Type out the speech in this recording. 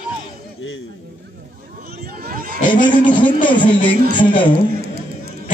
এইবাৰ কিন্তু সুন্দৰ ফিল্ডিং ফিল্ডাৰৰ।